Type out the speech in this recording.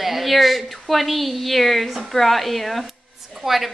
Your 20 years brought you. It's quite a